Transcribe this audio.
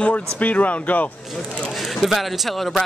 Word speed round, go. Nevada, Nutella, Nebraska.